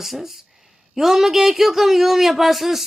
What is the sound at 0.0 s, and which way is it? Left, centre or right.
A woman's voice, centre.